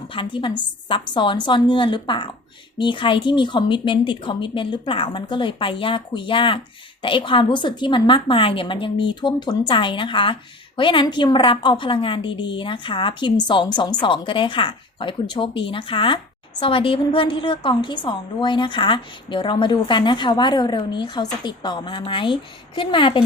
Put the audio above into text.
พันธ์ที่มันซับซ้อนซ่อนเงื่อนหรือเปล่า มีใครที่มีcommitment ติด commitment หรือเปล่า มันก็เลยไปยากคุยยาก แต่ไอความรู้สึกที่มันมากมายเนี่ยมันยังมีท่วมท้นใจนะคะ เพราะฉะนั้นพิมพ์รับเอาพลังงานดีๆนะคะ พิมพ์ 222 ก็ได้ค่ะ ขอให้คุณโชคดีนะคะ สวัสดีเพื่อนๆที่เลือกกองที่ 2 ด้วยนะคะ เดี๋ยวเรามาดูกันนะคะว่าเร็วๆนี้เขาจะติดต่อมาไหม ขึ้นมาเป็น